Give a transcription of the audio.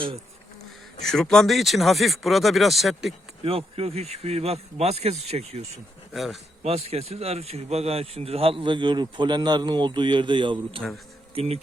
Evet. Şuruplandığı için hafif burada biraz sertlik. Yok yok, hiçbir bak maskesiz çekiyorsun. Evet. Maskesiz arı çekiyor. Bak şimdi rahatlıkla görür. Polenlerin olduğu yerde yavru tam. Evet. Günlük.